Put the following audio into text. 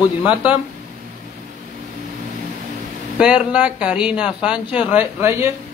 Mata. Perla Karina Sánchez Reyes.